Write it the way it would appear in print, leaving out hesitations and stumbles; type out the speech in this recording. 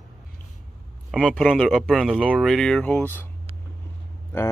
I'm gonna put on the upper and the lower radiator hose.